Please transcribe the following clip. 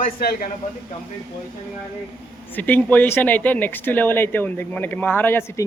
Style Ganapati complete position కానీ. Sitting position అయితే next level అయితే ఉంది మనకి మహారాజా సిట్టింగ్.